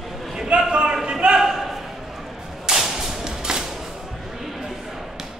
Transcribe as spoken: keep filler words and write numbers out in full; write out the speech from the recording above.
Keep it up, Connor. Keep it up.